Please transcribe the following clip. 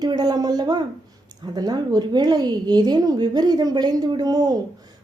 விடலாம் அல்லவா? அதனால் ஒருவேளை ஏதேனும் விபரீதம் விளைந்து விடுமோ?